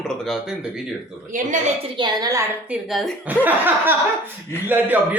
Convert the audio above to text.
தான் இந்த வீடியோ எடுத்து விடுறேன். எண்ணெய் தேய்ச்சிருக்கேன், அதனால அடர்த்தி இருக்காது. இல்லாட்டி அப்படியே.